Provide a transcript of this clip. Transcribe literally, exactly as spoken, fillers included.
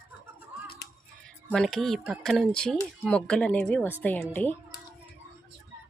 మనకి ఈ పక్క నుంచి మొగ్గలు అనేవి వస్తాయండి.